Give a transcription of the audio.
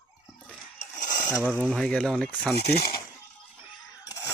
আবার রুম হয়ে গেলে অনেক শান্তি।